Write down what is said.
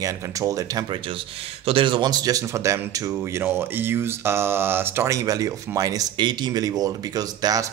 And control their temperatures. So there is a one suggestion for them to use a starting value of minus 80 millivolt, because that's